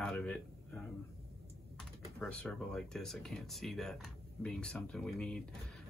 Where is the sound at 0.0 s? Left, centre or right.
Centre.